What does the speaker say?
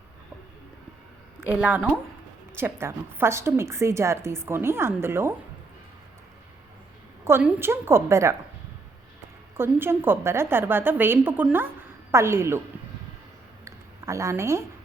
ఎలానో చెప్తాను. First mixie jar తీసుకొని అందులో కొంచెం కొబ్బరి, తర్వాత వేంపుకున్న పల్లీలు, అలానే.